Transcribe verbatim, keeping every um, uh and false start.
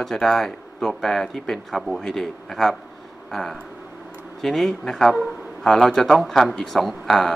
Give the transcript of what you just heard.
จะได้ตัวแปรที่เป็นคาร์โบไฮเดรตนะครับ ทีนี้นะครับเราจะต้องทำอีกสอง